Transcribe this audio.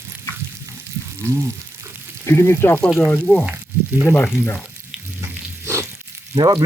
기름이 쫙 빠져가지고 진짜 맛있네. 내가.